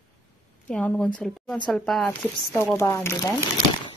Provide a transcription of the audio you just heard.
ಅವನಿಗೊಂದು ಸ್ವಲ್ಪ ಚಿಪ್ಸ್ ತೊಗೋಬಾ ಅಂದಿದೆ.